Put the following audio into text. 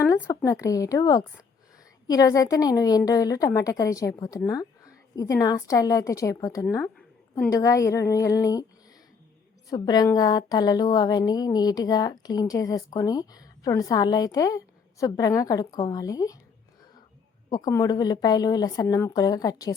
Channel Swapna creative works. ఈరోజైతే నేను ఎండు రొయ్యలు టమాటా కర్రీ చేయబోతున్నా. ఇది నా స్టైల్లో అయితే చేయబోతున్నా. ముందుగా ఈ రొయ్యల్ని శుభ్రంగా తలలు అవన్నీ నీట్గా క్లీన్ చేసేసుకొని 2 సార్లు అయితే శుభ్రంగా కడుక్కోవాలి. ఒక 3 ఉల్లిపాయలు ఇలా సన్న ముక్కలుగా కట్.